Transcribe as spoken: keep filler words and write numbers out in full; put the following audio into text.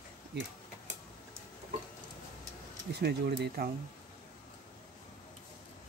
ये इसमें जोड़ देता हूँ।